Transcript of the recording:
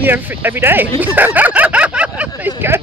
Here every day. There you go.